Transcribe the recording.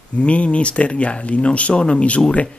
Ministeriali, non sono misure.